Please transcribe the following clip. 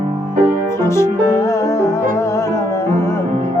Qoshlar alamli.